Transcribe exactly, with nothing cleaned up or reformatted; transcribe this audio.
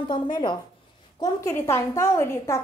Juntando melhor. Como que ele tá, então? Ele tá